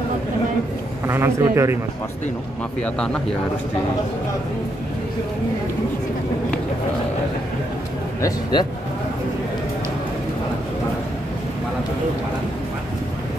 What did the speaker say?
Penanganan Sriwedari, Mas. Pasti no, mafia tanah ya harus di ya.